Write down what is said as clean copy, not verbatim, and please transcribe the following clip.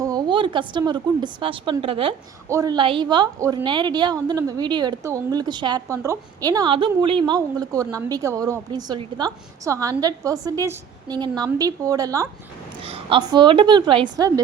ஒவ்வொரு கஸ்டமருக்கும் டிஸ்பேச் பண்ணுறத ஒரு லைவாக, ஒரு நேரடியாக வந்து நம்ம வீடியோ எடுத்து உங்களுக்கு ஷேர் பண்ணுறோம். ஏன்னா அது மூலிமா உங்களுக்கு ஒரு நம்பிக்கை வரும் அப்படின்னு சொல்லிட்டு தான். ஸோ 100% நீங்கள் நம்பி போடலாம். அஃபோர்டபுள் ப்ரைஸில்.